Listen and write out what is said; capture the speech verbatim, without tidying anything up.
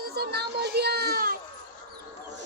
নাম বলবি আয়।